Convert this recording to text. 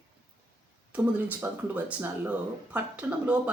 9 నుంచి 11 వచనాల్లో పట్టణంలో.